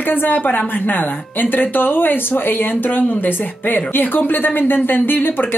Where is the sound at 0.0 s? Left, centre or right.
Left.